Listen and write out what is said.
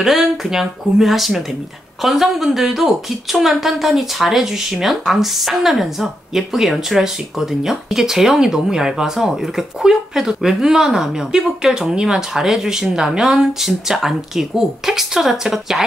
그냥 구매하시면 됩니다. 건성분들도 기초만 탄탄히 잘해주시면 광 싹 나면서 예쁘게 연출할 수 있거든요. 이게 제형이 너무 얇아서 이렇게 코 옆에도 웬만하면 피부결 정리만 잘해주신다면 진짜 안 끼고 텍스처 자체가